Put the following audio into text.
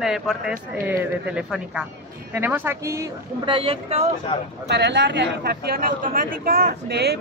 De Deportes de Telefónica. Tenemos aquí un proyecto para la realización automática de